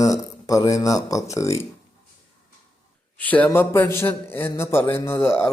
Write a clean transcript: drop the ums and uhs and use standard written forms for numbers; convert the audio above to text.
പറയുന്ന പദ്ധതി. ക്ഷേമ പെൻഷൻ എന്ന് പറയുന്നത്.